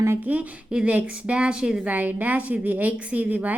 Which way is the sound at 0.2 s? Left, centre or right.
Right.